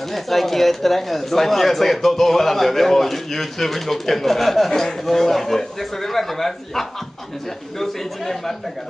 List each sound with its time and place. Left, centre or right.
0.1 s a man's voice: centre